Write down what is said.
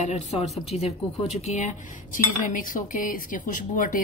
Crates और सब चीज़ें कुक हो चुकी हैं। चीज़ में मिक्स होके इसकी खुशबू और टेस्ट।